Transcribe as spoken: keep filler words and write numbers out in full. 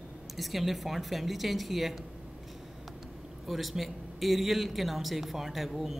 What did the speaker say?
इसकी हमने font family change की है और इसमें एरियल के नाम से एक फ़ॉन्ट है, वो।